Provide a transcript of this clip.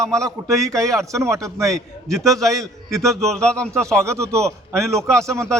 आम्हाला कुठेही काही अडचण वाटत नाही. जिथं जाईल तिथं जोरदार आमचं स्वागत होतो आणि लोक असं म्हणतात.